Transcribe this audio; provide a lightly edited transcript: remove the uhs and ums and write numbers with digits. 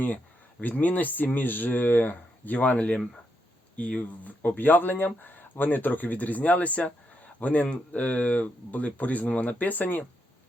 Відмінності між Євангелієм і Об'явленням, вони трохи відрізнялися, вони були по-різному написані.